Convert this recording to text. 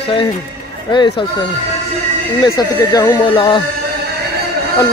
हुसैन, ऐ हुसैन, मैं सदके जाऊं मौला।